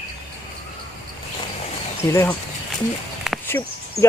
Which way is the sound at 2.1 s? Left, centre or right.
Centre.